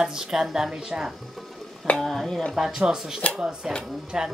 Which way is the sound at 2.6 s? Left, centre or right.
Centre.